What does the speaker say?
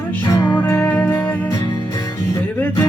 সরে। ভেবে।